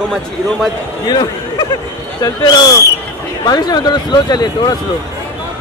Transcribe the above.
मत, हीरो मत. हीरो चलते रहो. भाग्यश्री, थोड़ा स्लो चलिए, थोड़ा स्लो.